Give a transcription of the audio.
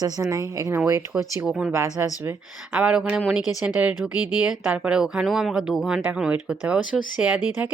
আসে নাই, এখানে ওয়েট করছি কখন বাস আসবে। আবার ওখানে মনিকে সেন্টারে ঢুকিয়ে দিয়ে তারপরে ওখানেও আমাকে 2 ঘন্টা এখন ওয়েট করতে হবে। অবশ্য শেয়াদি থাকে।